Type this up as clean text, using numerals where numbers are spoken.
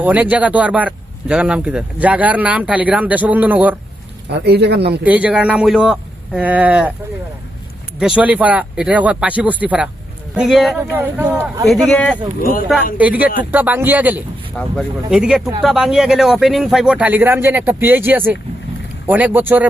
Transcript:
অনেক জায়গা তো আরবার। জায়গার নাম কি? জায়গার নাম টালিগ্রাম দেশবন্ধু নগর। আর এই জায়গার নাম কি? এই জায়গার নাম হইল দেশওয়ালি পাড়া, এটা হয় পাশি বস্তি পাড়া। এদিকে টুকটা বাঙ্গিয়া গেলে, এদিকে টুকটা বাঙ্গিয়া গেলে ওপেনিং পাইব টালিগ্রাম যেন একটা পিএইচি আছে অনেক বছরের।